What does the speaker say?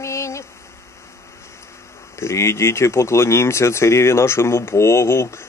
Аминь. Приидите, поклонимся Цареви нашему Богу.